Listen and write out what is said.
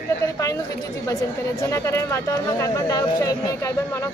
પ્રકારે પાણીનું વિદ્યુત વિભાજન કરે, જેના કારણે વાતાવરણમાં કાર્બન ડાયોક્સાઇડ ને કાર્બન.